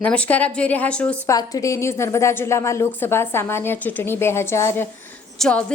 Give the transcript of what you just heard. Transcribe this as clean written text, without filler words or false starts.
નમસ્કાર, આપ જોઈ રહ્યા છો spark today news. Narmada જિલ્લામાં લોકસભા સામાન્ય ચૂંટણી 2024.